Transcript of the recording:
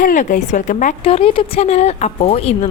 Hello guys, welcome back to our YouTube channel. അപ്പോൾ ഇന്ന്